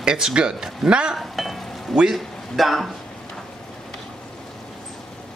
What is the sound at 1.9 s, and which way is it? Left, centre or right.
Speech, centre.